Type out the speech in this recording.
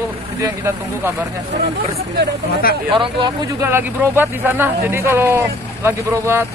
Itu yang kita tunggu kabarnya. Orang tua aku juga lagi berobat di sana. Jadi kalau lagi berobat.